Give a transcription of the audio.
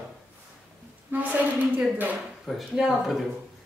Não sei do brinquedo dele. Pois, Já lá vou. Perdeu.